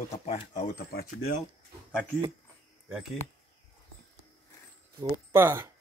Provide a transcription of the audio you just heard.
A outra parte dela. Tá aqui. É aqui. Opa!